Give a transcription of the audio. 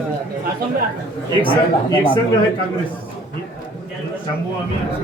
एक संघ आहे काँग्रेस, सांगू आम्ही.